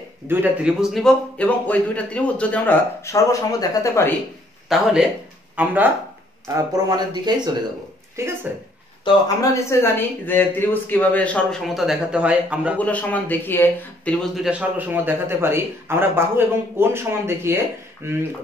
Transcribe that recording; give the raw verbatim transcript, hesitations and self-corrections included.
দুইটা ত্রিভুজ নিব এবং ওই দুইটা ত্রিভুজ যদি আমরা সর্বসম দেখাতে পারি তাহলে আমরা প্রমাণের দিকেই চলে যাব, ঠিক আছে? তো আমরা নিশ্চয়ই জানি যে ত্রিভুজ কিভাবে সর্বসমতা দেখাতে হয়। আমরা ওগুলো সমান দেখিয়ে ত্রিভুজ দুইটা সর্বসম দেখাতে পারি। আমরা বাহু এবং কোণ সমান দেখিয়ে।